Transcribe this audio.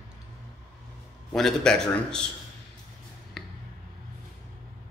One of the bedrooms.